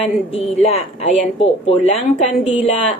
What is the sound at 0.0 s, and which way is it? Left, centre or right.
A woman's voice, left.